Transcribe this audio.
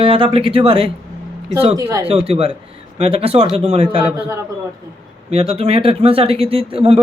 आता आपली किती बार आहे ही? चौथी बार आहे. चौथी बार आहे. मग आता कसं वाटतं तुम्हाला इथं आल्यापासून? आता जरा बरं वाटतंय. म्हणजे आता तुम्ही ह्या ट्रीटमेंटसाठी किती मुंबई?